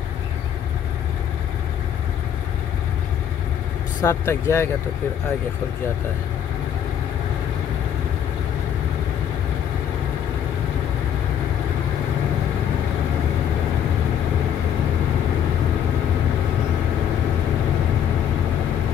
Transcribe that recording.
7 तक जाएगा तो फिर आगे खुल जाता है।